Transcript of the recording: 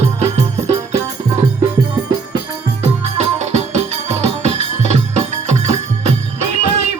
Nimai.